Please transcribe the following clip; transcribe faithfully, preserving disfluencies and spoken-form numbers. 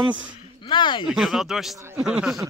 Nee. Ik heb wel dorst.